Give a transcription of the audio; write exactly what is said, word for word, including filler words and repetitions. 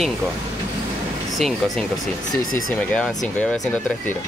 Cinco. Cinco, cinco, sí. Sí, sí, sí, me quedaban cinco. Ya voy haciendo tres tiros.